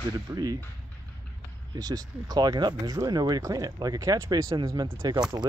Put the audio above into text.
The debris is just clogging up, and there's really no way to clean it. Like a catch basin is meant to take off the lid.